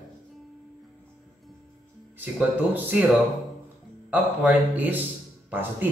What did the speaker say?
Is equal to 0. Upward is positive.